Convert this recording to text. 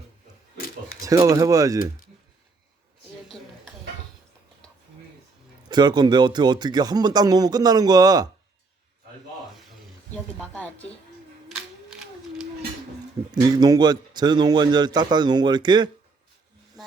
생각을 해봐야지. 여기는 그 어떻게 할 건데? 어떻게 한 번 딱 놓으면 끝나는 거야. 여기 막아야지. 이 농구화, 저 농구한 자리 딱딱 농구화 이렇게?